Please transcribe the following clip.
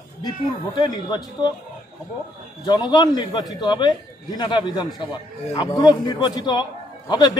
বিপুল ভোটে নির্বাচিত হব, জনগণ নির্বাচিত হবে দিনহাটা বিধানসভা, আব্দুর রউফ নির্বাচিত হবে।